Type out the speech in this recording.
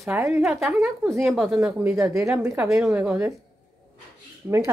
Ele já tava na cozinha botando a comida dele. É brincadeira um negócio desse. Brincadeira.